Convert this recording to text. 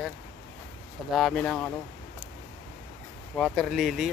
Sa dami ng ano, water lily.